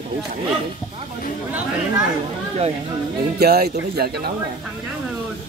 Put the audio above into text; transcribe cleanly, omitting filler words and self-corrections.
Thủ sẵn rồi chứ. Không chơi hả? Đừng chơi, tôi nói giờ cho nấu mà.